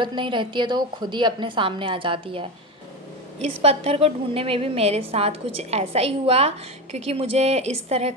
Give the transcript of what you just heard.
नहीं रहती है तो वो खुद ही अपने सामने आ जाती है। इस पत्थर को ढूंढने में भी मेरे साथ कुछ ऐसा ही हुआ, क्योंकि मुझे इस तरह।